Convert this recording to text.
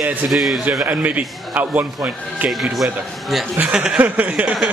Yeah, to do, and maybe at one point get good weather. Yeah.